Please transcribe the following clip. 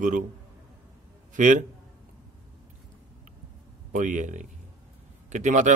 गुरु, फिर और ये देखिए कितनी मात्रा।